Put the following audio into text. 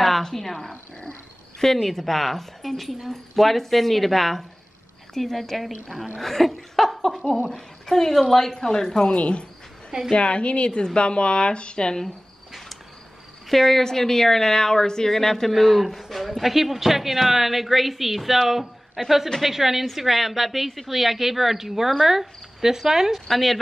Chino after. Finn needs a bath. And Chino. Why does Finn need a bath? He's a dirty pony. No, because he's a light colored pony. Yeah, he needs his bum washed, and Farrier's gonna be here in an hour, so you're gonna have to move. I keep checking on Gracie, so I posted a picture on Instagram, but basically I gave her a dewormer, this one, on the advice